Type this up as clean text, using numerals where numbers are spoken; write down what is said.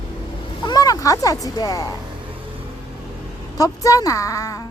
엄마랑 가자, 집에. 덥잖아.